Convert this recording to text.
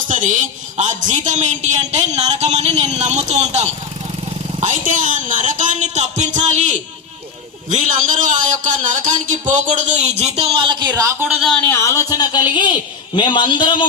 వస్తుంది. ఆ జీతం ఏంటి అంటే నరకమని నేను నమ్ముతూ ఉంటాం. అయితే ఆ నరకాన్ని తప్పించాలి, వీళ్ళందరూ ఆ యొక్క నరకానికి పోకూడదు, ఈ జీతం వాళ్ళకి రాకూడదు అనే ఆలోచన కలిగి మేమందరము.